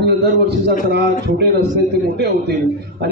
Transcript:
दरवर्षीचा त्रास, छोटे रस्ते ते मोठे होतील आणि.